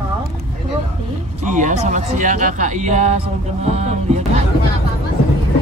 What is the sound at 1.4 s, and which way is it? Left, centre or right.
Speech, right.